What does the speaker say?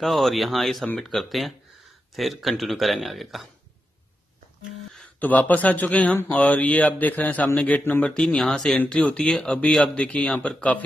का, और यहाँ ये सबमिट करते हैं, फिर कंटिन्यू करेंगे आगे का। तो वापस आ चुके हैं हम और ये आप देख रहे हैं सामने गेट नंबर 3, यहाँ से एंट्री होती है। अभी आप देखिए यहाँ पर काफी